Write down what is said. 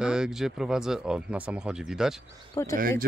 Gdzie prowadzę, o, na samochodzie widać. Poczekaj, gdzie